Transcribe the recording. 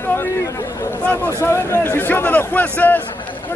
Vamos a ver la decisión de los jueces.